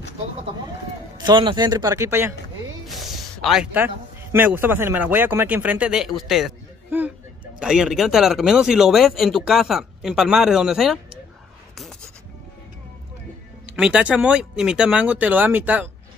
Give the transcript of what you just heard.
Zona centro y para aquí y para allá. Ahí está. Me gustó bastante, me la voy a comer aquí enfrente de ustedes. Está bien rica, te la recomiendo si lo ves en tu casa, en Palmares, donde sea. Mitad chamoy y mitad mango, te lo da mitad.